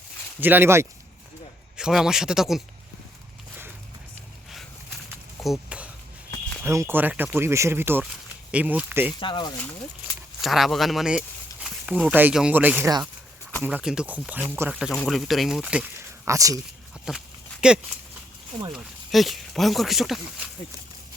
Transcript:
জিলানি ভাই, সবাই আমার সাথে থাকুন। খুব ভয়ঙ্কর একটা পরিবেশের ভিতর এই মুহূর্তে। চারা বাগান। চারা বাগান মানে পুরোটাই জঙ্গলে ঘেরা। আমরা কিন্তু খুব ভয়ঙ্কর একটা জঙ্গলের ভিতর এই মুহূর্তে আছি। আপনার কে? ও মাই গড। এই ভয়ঙ্কর কিছু একটা।